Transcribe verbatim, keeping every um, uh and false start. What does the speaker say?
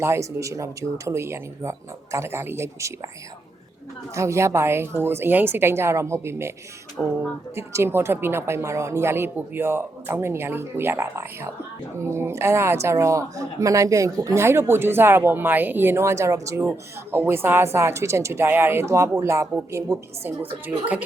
လာရဆိုလို့ရှိရင်တော့ပကျိုးထုတ်လို့ရနေပြီးတော့နောက်ကားတကားလေးရိုက်ဖို့ရှိပါတယ်ဟုတ်ဟုတ်ရပါတယ်ဟိုအရင်စိတ်တိုင်းကျတော့မဟုတ်ပေမဲ့ဟိုကျင်းပေါ်ထွက်ပြီးနောက်ပိုင်းမှာတော့နေရာလေးပိုပြီးတော့ကောင်းတဲ့နေရာလေးပိုရလာပါတယ်ဟုတ်အင်းအဲ့ဒါကျတော့အမှန်တိုင်းပြောရင်ကိုအများကြီးတော့ပိုကြိုးစားရပါမှာရဲ့အရင်တော့ကကျတော့ပကျိုးဝေစားစားချွေချင်ချွေတာရတယ်သွားဖို့လာဖို့ပြင်ဖို့ပြင်ဆင်ဖို့ဆိုပကျိုးခက်။